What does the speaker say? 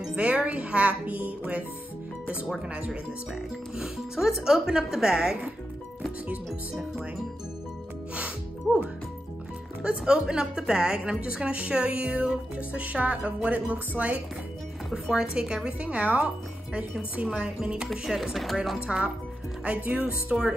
Very happy with this organizer in this bag. So let's open up the bag. Excuse me, I'm sniffling. Whew. Let's open up the bag, and I'm just gonna show you just a shot of what it looks like before I take everything out. As you can see, my mini pochette is like right on top. I do store it